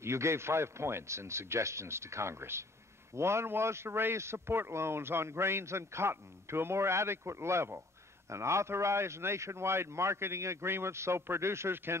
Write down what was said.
You gave 5 points in suggestions to Congress. One was to raise support loans on grains and cotton to a more adequate level and authorize nationwide marketing agreements so producers can